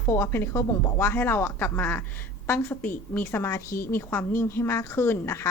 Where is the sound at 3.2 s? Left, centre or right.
Left.